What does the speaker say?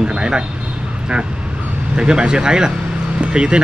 Hồi nãy đây ha. Thì các bạn sẽ thấy là thì như thế.